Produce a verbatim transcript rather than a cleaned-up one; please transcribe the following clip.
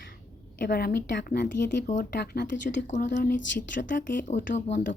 এবার আমি ঢাকনা দিয়ে দিব। ঢাকনাতে যদি কোনো ধরনের ছিদ্র থাকে ওটাও বন্ধ।